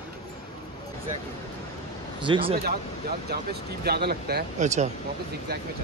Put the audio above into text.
Zigzag. जहाँ पे steep ज़्यादा लगता है, अच्छा, वहाँ पे zigzag में।